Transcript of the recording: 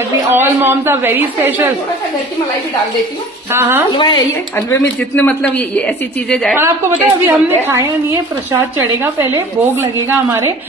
All moms are very special. थोड़ा सा घर की मलाई भी डाल देती हूँ। हाँ। हलवा है ये, हलवे में जितने मतलब ये ऐसी चीजें जाए। और आपको पता है अभी हमने खाया नहीं है, प्रसाद चढ़ेगा पहले, भोग लगेगा हमारे।